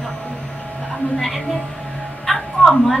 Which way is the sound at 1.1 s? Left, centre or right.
Centre.